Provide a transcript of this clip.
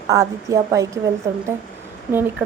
ఆదిత్య పైకి వెళ్తుంటే నేను ఇక్కడ.